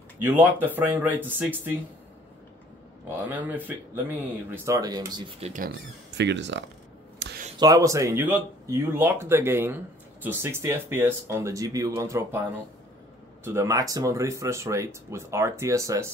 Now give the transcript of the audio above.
You lock the frame rate to 60. Well, let me restart the game, see if you can figure this out. So I was saying, you lock the game to 60 FPS on the GPU control panel to the maximum refresh rate with RTSS.